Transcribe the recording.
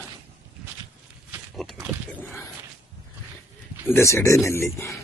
இந்த சைடு நெல்லி.